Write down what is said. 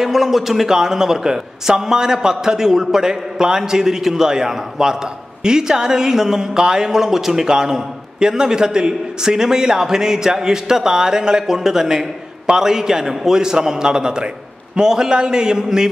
കായംകുളം കൊച്ചുണ്ണി കാണുന്നവർക്ക് സമ്മാന പദ്ധതി ഉൾപ്പെടെ പ്ലാൻ ചെയ്തിരിക്കുന്നതായാണ് വാർത്ത. ഈ ചാനലിൽ നിന്നും കായംകുളം കൊച്ചുണ്ണി കാണൂ എന്ന വിധത്തിൽ സിനിമയിൽ അഭിനയിച്ച ഇഷ്ട താരങ്ങളെ കൊണ്ട് തന്നെ പറയിക്കാനും ഒരു ശ്രമം നടന്നത്രേ. മോഹൻലാലിനെയും.